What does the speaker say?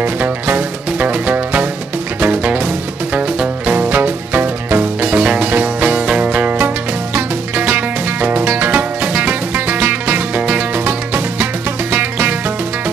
(no speech)